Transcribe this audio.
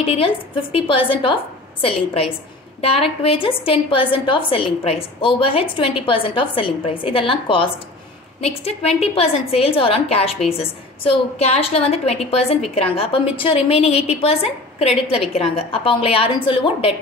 Materials 50% of selling price, direct wages 10% of selling price, overheads 20% of selling price. இதெல்லாம் cost. Next 20% sales are on cash basis. So கேஷில் வந்து 20% விற்கிறாங்க. அப்போ மிச்சம் remaining 80% கிரெடிட்டில் விற்கிறாங்க. அப்போ அவங்கள யாருன்னு சொல்லுவோம்?